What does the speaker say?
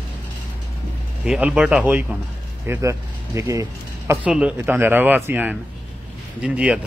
هي Alberta هو ئي ڪونه. هي ته جيڪي اصل هتان جا رهواسي آهن، جن جي.